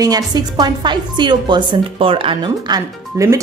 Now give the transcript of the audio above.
At 6.50% per annum and limited.